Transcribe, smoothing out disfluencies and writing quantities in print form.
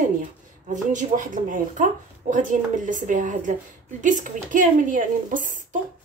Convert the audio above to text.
ثانية غادي نجيب واحد المعلقة وغادي نملس بها هاد البسكوي كامل، يعني نبسطو.